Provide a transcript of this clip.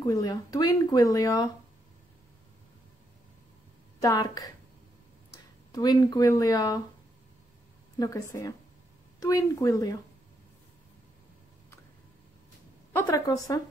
Gwylio. Dwi'n gwylio Dark. Dwi'n gwylio lo que sea. Dwi'n gwylio. Otra cosa.